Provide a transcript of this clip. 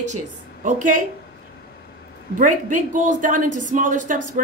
Bitches, okay? Break big goals down into smaller steps.